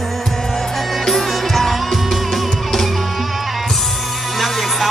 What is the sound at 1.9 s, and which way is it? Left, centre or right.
Music, centre.